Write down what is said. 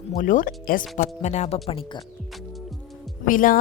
Mulur S Padmanabha Panicker.